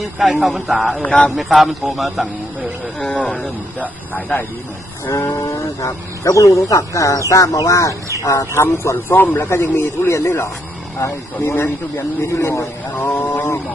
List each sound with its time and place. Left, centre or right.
0.3 s a man's voice: centre
1.0 s speech: left
1.4 s a man's voice: centre
3.0 s speech: centre
5.5 s speech: left
8.2 s speech: left
9.1 s a man's voice: left
9.6 s speech: left
12.2 s speech: left